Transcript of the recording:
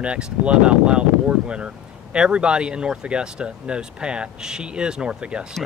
Next Love Out Loud Award winner. Everybody in North Augusta knows Pat. She is North Augusta.